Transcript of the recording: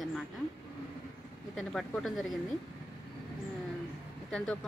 అన్నమాట. ఇతన్ని పట్టుకోవటం జరిగింది. ఇతనితో.